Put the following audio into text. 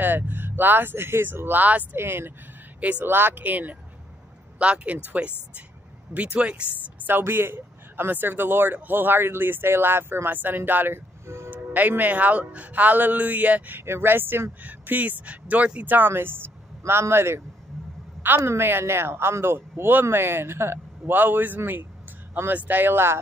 Lost is lost in. It's lock in. Lock and twist. Betwixt. So be it. I'm going to serve the Lord wholeheartedly and stay alive for my son and daughter. Amen. Hallelujah. And rest in peace, Dorothy Thomas, my mother. I'm the man now. I'm the woman. Woe is me. I'm going to stay alive.